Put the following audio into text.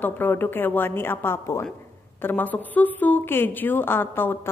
Atau produk hewani apapun, termasuk susu, keju, atau.